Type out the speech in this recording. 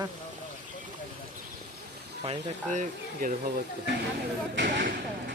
পানি থাকলে গেলে ভালো লাগতো।